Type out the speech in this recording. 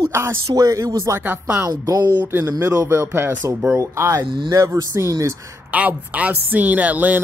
I swear it was like I found gold in the middle of El Paso, bro. I never seen this. I've seen Atlanta.